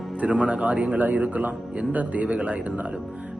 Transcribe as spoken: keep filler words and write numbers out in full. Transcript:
திருமண காரியங்களாக இருக்கலாம், எந்த தேவைகளாக இருந்தாலும்.